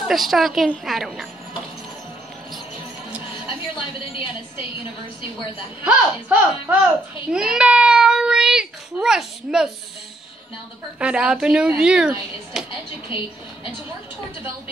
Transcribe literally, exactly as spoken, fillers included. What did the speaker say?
The stocking? I don't know. I'm here live at Indiana State University where the Ho, ho, ho! Merry Christmas! Now, the purpose And Happy New Year! Is to educate and to work toward developing.